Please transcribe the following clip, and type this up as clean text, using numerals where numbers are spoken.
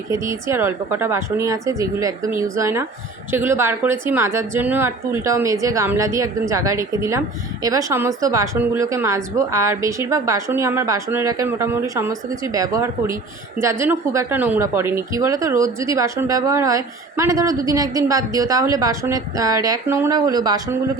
রেখে দিয়েছি। আর অল্প কটা বাসনই আছে যেগুলো একদম ইউজ হয় না, সেগুলো বার করেছি মাজার জন্য। আর টুলটাও মেজে গামলা দিয়ে একদম জায়গায় রেখে দিলাম। এবার সমস্ত বাসনগুলোকে মাজবো। আর বেশিরভাগ বাসনই আমার বাসনের র্যাকের মোটামুটি সমস্ত কিছু ব্যবহার করি, যার জন্য খুব একটা নোংরা পড়েনি। কী বলো তো, রোজ যদি বাসন ব্যবহার হয়, মানে ধরো দুদিন একদিন বাদ দিও, তাহলে বাসনের র্যাক নোংরা হলেও বাসনগুলো।